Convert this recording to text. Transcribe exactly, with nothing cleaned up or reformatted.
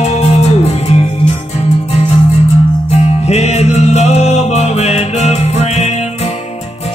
You as a lover and a friend.